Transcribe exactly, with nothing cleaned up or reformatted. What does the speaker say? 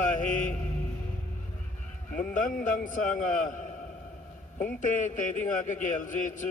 Hi mundang dang sanga hungte te dinga ka gel ji chu.